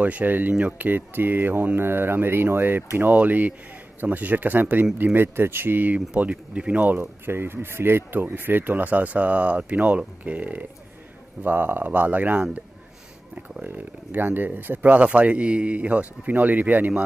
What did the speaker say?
Poi c'è gli gnocchetti con ramerino e pinoli, insomma si cerca sempre di metterci un po' di pinolo, cioè il filetto con la salsa al pinolo che va alla grande. Ecco, grande. Si è provato a fare i pinoli ripieni, ma